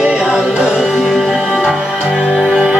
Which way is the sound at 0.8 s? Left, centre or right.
Centre.